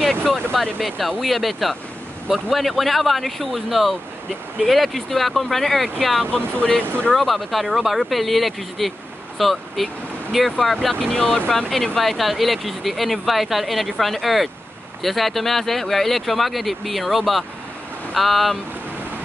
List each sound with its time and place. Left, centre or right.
0.1 s speech: centre
6.3 s speech: left
7.2 s speech: centre
11.1 s speech: centre
11.5 s speech: centre